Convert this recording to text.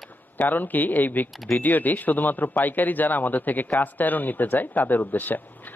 কারণ কি, এই ভিডিওটি শুধুমাত্র পাইকারি যারা আমাদের থেকে কাস্ট আয়রন নিতে চায় তাদের উদ্দেশ্যে।